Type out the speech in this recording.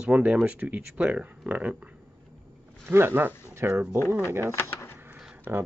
1 damage to each player. Alright. Not terrible, I guess.